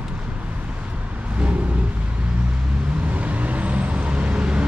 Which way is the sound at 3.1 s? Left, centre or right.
Right.